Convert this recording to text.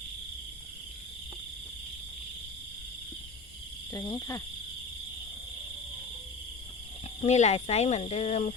ตัวนี้ค่ะ มีหลายไซส์เหมือนเดิม